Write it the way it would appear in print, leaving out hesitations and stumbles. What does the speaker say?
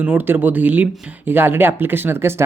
ನೋಡ್ತಿರ್ಬೋದು ಇಲ್ಲಿ ಈಗ ಆಲ್ರೆಡಿ ಅಪ್ಲಿಕೇಶನ್ ಅದಕ್ಕೆ.